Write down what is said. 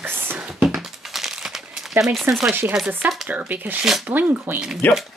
That makes sense why she has a scepter, because she's Bling Queen. Yep.